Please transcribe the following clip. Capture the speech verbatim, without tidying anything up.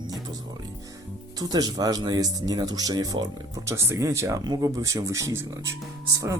Nie pozwoli. Tu też ważne jest nienatłuszczenie formy. Podczas stygnięcia mogłoby się wyślizgnąć. Swoją